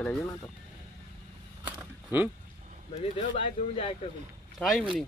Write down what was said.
चले ना तो। मनी दो भाई, दूं जाके तुम। काई मनी?